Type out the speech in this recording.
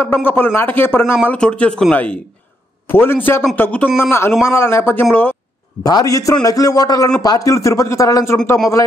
సందర్భంగా పలు నాటకీయ పరిణామాలు చోటు చేసుకున్నాయి. పోలింగ్ శాతం తగ్గుతుందన్న అనుమానాల నేపథ్యంలో భారీ ఎత్తున నకిలీ ఓటర్లను పార్టీలు తిరుపతికి తరలించడంతో మొదలైన.